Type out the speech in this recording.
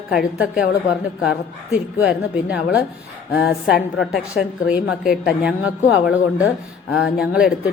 കഴുത്തൊക്കെ അവൾ പറഞ്ഞു കറുത്തിരിക്കുമായിരുന്നു. പിന്നെ അവൾ സൺ പ്രൊട്ടക്ഷൻ ക്രീമൊക്കെ ഇട്ട ഞങ്ങൾക്കും അവൾ കൊണ്ട് ഞങ്ങളെടുത്ത്.